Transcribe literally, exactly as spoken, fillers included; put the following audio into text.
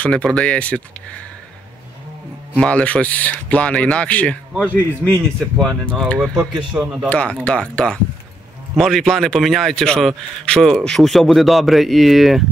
Що не продається. Мали щось плани інакші. Може, і зміняться плани, ну, але поки що на даний момент. Так, так, так. Може, і плани поміняються, що, що, що все буде добре і.